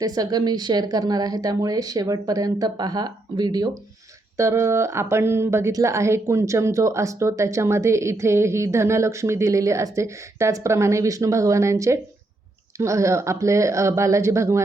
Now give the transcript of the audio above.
ते सगळं मी शेअर करणार आहे, त्यामुळे शेवटपर्यंत पहा व्हिडिओ. तर आपण बघितलं आहे कुंचम जो असतो त्याच्यामध्ये इथे ही धनलक्ष्मी दिलेली असते. त्याचप्रमाणे विष्णू भगवानांचे आपले बालाजी भगवान.